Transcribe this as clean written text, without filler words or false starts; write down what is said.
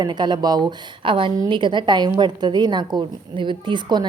వెనకాల బావు అవన్నీ కదా టైం పడుతుంది నాకు, ఇవి తీసుకొని.